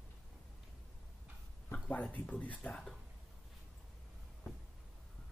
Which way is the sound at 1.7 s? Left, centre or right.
Centre.